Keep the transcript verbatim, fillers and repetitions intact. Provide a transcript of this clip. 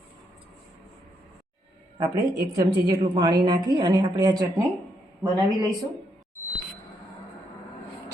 આપણે એક ચમચી જેટલું પાણી નાખી અને આપણે આ ચટણી બનાવી લઈશું.